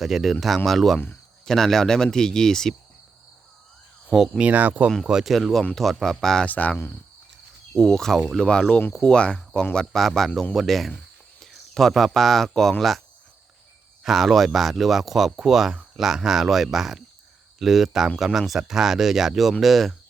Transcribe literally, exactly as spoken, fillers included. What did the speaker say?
ก็จะเดินทางมาร่วม ฉะนั้นแล้วในวันที่ ยี่สิบ หก มีนาคมขอเชิญร่วมทอดผ้าป่าสร้าง อู่เขาหรือว่าโรงครัวของวัดป่าบ้านดงบัวแดง ทอดผ้าป่ากองละ ห้าร้อยบาท หรือว่าครอบครัวละห้าร้อยบาท หรือตามกำลังศรัทธาเด้อญาติโยมเด้อ